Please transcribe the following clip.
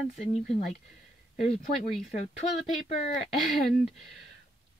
And you can, like, there's a point where you throw toilet paper and